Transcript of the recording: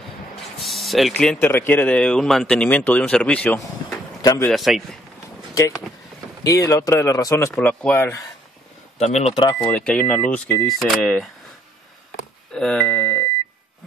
El cliente requiere de un mantenimiento de un servicio, cambio de aceite. Okay. Y la otra de las razones por la cual también lo trajo, de que hay una luz que dice.